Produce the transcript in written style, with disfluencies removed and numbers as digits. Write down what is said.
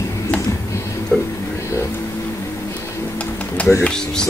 Oh, there you go. We better get you some.